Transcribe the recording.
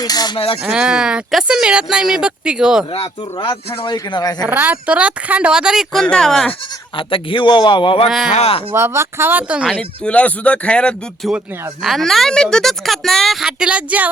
मिळणार नाही, लक्षात ठेव. हा, कसं मिळत नाही मी बघते गो. रातोरात खांडवा ऐकणार आहे सगळं. रातोरात खांडवा तर इकून धावा. आता घे वा वा वा वा खा. वा वा खावा तुम्ही. आणि तुला सुद्धा खायला दूध ठेवत नाही आज. आणि नाही, मी दूधच खात नाही, हाटीला. जेवा.